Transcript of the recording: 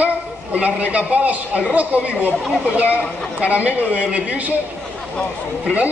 Con las recapadas al rojo vivo, a punto ya caramelo de derretirse. Frenando.